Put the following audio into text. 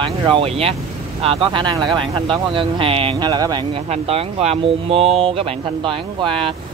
Rồi nha. Có khả năng là các bạn thanh toán qua ngân hàng, hay là các bạn thanh toán qua Momo, các bạn thanh toán qua.